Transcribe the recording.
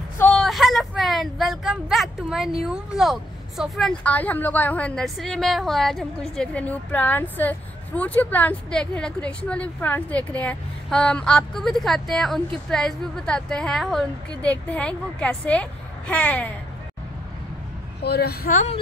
So hello friend, welcome back to my new vlog. So friends, आज हम लोग आए हुए हैं नर्सरी में और आज हम कुछ देख रहे हैं new plants, fruits के प्लांट्स देख रहे हैं, डेकोरेशन वाले प्लांट्स देख रहे हैं। हम आपको भी दिखाते हैं, उनकी प्राइस भी बताते हैं और उनकी देखते हैं वो कैसे हैं। और हम।